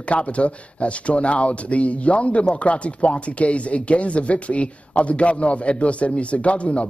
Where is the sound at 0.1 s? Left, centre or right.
Left.